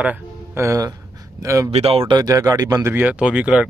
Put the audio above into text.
है विदाउट जो है गाड़ी बंद भी है तो भी।